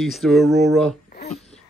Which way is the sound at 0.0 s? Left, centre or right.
Centre.